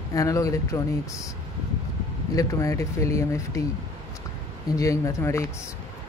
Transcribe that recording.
Analog electronics, electromagnetic field EMFT, engineering mathematics.